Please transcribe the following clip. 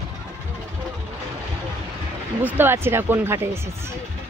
বুঝতে পারছি না কোন ঘাটে এসেছি।